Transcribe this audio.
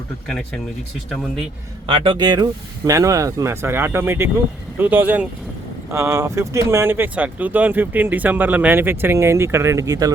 Bluetooth connection, music system ఉంది. Auto gear, manual, sorry, automatic. 2015 manufacture, 2015 డిసెంబర్లో manufacturing అయింది. ఇక్కడ రెండు గీతలు.